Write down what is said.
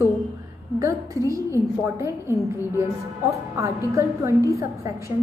So, the three important ingredients of Article 20 subsection